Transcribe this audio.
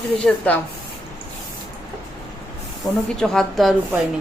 জিনিসের দাম, কোনো কিছু হাত দেওয়ার উপায় নেই।